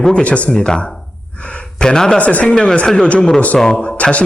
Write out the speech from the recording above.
계셨습니다. 벤하닷의 생명을 살려줌으로써 자신